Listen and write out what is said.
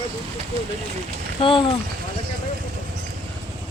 हो.